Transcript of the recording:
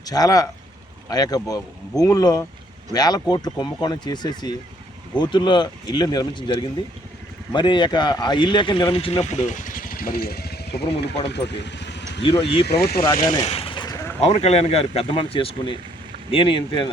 చాలా ఆ యొక్క భూముల్లో వేల కోట్లు కుంభకోణం చేసేసి గోతుల్లో ఇల్లు నిర్మించడం జరిగింది. మరి ఆ ఇల్లు యొక్క నిర్మించినప్పుడు మరి శుభ్రం మునిగిపోవడంతో ఈ ప్రభుత్వం రాగానే పవన్ కళ్యాణ్ గారు పెద్ద మనసు చేసుకుని నేను ఇంత.